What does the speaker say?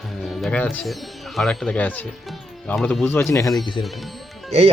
দেখা যাচ্ছে হাড় একটা দেখা যাচ্ছে, আমরা তো বুঝতে পারছি না এখানে কিসের এটা। এই।